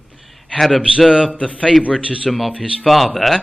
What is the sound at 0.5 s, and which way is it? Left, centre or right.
Speech, centre.